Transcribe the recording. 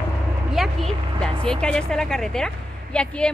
Y aquí, vean, si ven que allá está la carretera, y aquí